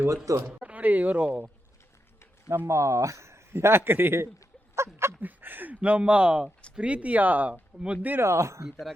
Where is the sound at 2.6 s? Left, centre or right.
Right.